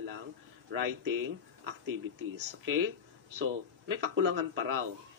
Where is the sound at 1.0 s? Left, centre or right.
Right.